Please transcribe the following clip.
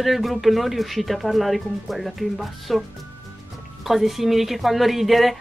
Del gruppo e non riuscite a parlare con quella più in basso. Cose simili che fanno ridere.